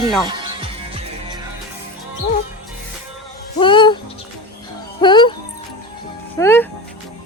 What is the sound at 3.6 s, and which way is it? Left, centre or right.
Speech, centre.